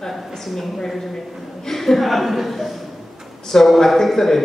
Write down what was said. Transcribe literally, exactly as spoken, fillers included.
Uh, assuming writers are making money. So I think that in